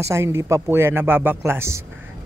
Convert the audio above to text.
Hindi pa po yan nababaklas.